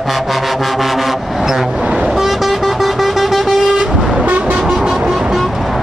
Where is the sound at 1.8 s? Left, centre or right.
Right.